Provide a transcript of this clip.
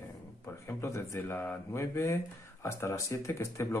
Por ejemplo, desde las 9 hasta las 7, que esté bloqueado.